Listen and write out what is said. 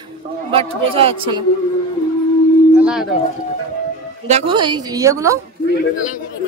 But বোঝা যাচ্ছে না। দেখো এই ইয়েগুলো।